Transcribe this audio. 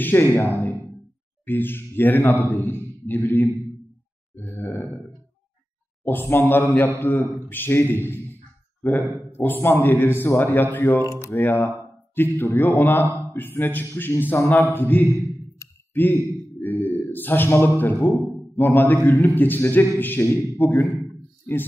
Şey yani bir yerin adı değil, ne bileyim Osmanlıların yaptığı bir şey değil. Ve Osman diye birisi var, yatıyor veya dik duruyor, ona üstüne çıkmış insanlar gibi bir saçmalıktır bu. Normalde gülünüp geçilecek bir şeyi bugün